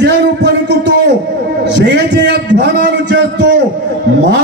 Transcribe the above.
పలుకుతూ జయ జయ ధ్వానాలు చేస్తూ మా.